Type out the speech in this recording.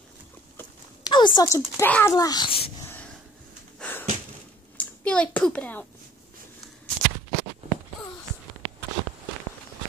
That was such a bad laugh. Be like pooping out.